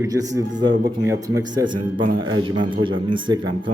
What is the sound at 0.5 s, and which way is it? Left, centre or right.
Speech, right.